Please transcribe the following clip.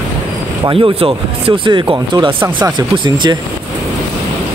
往右走就是广州的上下九步行街。